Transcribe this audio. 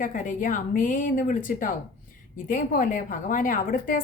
കരയുക അമ്മേ എന്ന് വിളിച്ചിട്ടാവും. ഇതേപോലെ ഭഗവാനെ അവിടുത്തെ